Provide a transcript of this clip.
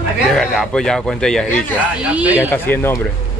De verdad, pues ya cuenta, ya he dicho. Sí. Ya está haciendo, hombre.